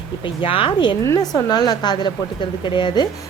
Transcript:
இப்போ யார் என்ன சொன்னாலும் நான் காதில் போட்டுக்கிறது கிடையாது.